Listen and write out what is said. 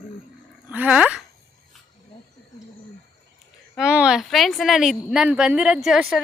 ಹಾಂ, ಹ್ಞೂ ಫ್ರೆಂಡ್ಸ್, ನಾನು ಬಂದಿರೋದು ಜೋಶಲ್ಲಿ.